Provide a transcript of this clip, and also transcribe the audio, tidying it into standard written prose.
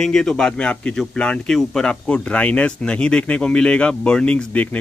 तो बाद में आपके जो प्लांट के ऊपर आपको ड्राइनेस नहीं देखने को मिलेगा, बर्निंग्स देखने।